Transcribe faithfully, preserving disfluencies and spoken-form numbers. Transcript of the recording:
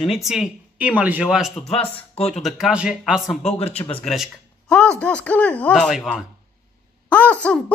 Ученици, има ли желаящ от вас, който да каже: аз съм българче без грешка? Аз, даскале, аз. Давай, Иване. Аз съм.